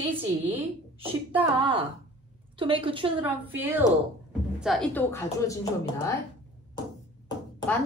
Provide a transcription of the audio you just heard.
Easy, 쉽다. To make children feel. 자, 이 또 가주어 진주어입니다.